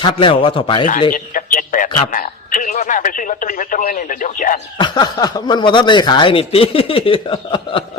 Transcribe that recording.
ชัดแล้วว่าต่อไปเลข 57กับ78 ครับ นะซื้อรถหน้าไปซื้อลอตเตอรี่ไว้แตะมือนี่เดี๋ยวสิอัน มันบ่ทันได้ขายนี่ติ